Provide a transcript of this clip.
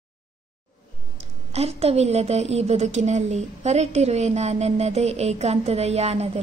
ಅರ್ಥವಿಲ್ಲದ ಈ ಬದುಕಿನಲ್ಲಿ ಹೊರಟಿರುವೆ ನಾ ನನ್ನದೇ ಏಕಾಂತದ ಯಾನದಲ್ಲಿ.